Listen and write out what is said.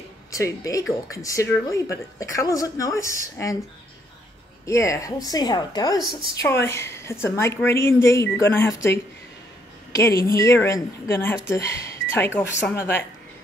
Too big or considerably, but the colours look nice, and yeah, we'll see how it goes. Let's try. It's a make ready indeed. We're going to have to get in here and we're going to have to take off some of that.